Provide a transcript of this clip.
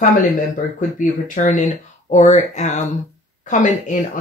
Family member could be returning or coming in.